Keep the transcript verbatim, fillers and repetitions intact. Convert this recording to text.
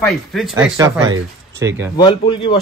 Five, fridge पे extra five. Extra five, ठीक है। वर्लपूल की।